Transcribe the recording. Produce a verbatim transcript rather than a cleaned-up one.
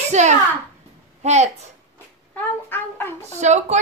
Ze het Au, au, au. Zo kort.